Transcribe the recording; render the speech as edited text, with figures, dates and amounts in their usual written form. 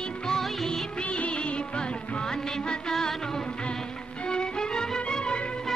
कोई भी, परवाने हजारों हैं।